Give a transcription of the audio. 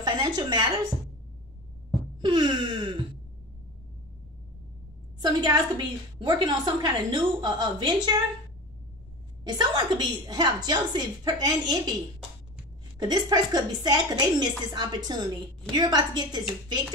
Financial matters. Some of you guys could be working on some kind of new venture. And someone could have jealousy and envy. Because this person could be sad because they missed this opportunity. You're about to get this victory.